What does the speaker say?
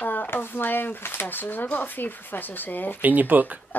Of my own professors. I've got a few professors here. In your book?